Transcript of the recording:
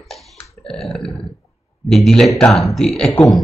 dei dilettanti e comunque.